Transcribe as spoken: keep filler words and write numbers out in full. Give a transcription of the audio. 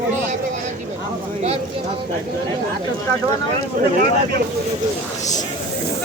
બાર રૂપિયા.